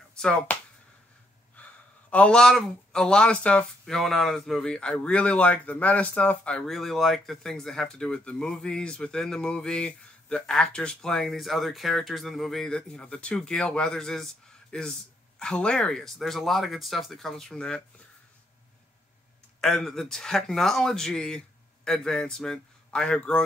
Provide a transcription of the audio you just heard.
So a lot of stuff going on in this movie. I really like the meta stuff. I really like the things that have to do with the movies within the movie, the actors playing these other characters in the movie. That, you know, the two Gale Weathers is hilarious. There's a lot of good stuff that comes from that. And the technology advancement, I have grown